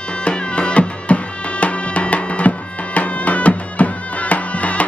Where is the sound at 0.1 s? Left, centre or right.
Left.